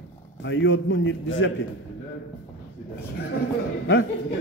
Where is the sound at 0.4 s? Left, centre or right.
Left.